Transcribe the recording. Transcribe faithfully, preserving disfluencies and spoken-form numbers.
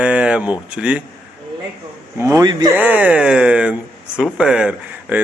Czyli Lego. Muy bien! Super!